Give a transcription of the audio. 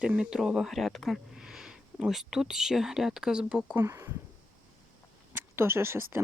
6-метрова грядка. Ось тут ще грядка збоку. Теж 6.